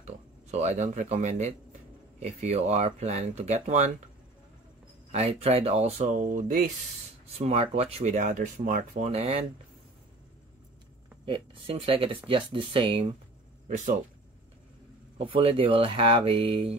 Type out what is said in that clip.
So I don't recommend it if you are planning to get one. I tried also this smartwatch with other smartphone and it seems like it is just the same result. Hopefully they will have a